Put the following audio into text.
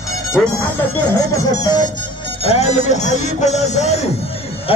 ومحمد نور حومه خطاب اللي بيحييكوا الأزهري.